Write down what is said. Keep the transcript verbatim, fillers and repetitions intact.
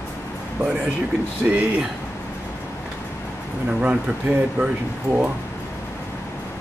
But as you can see, I'm gonna run prepared version four.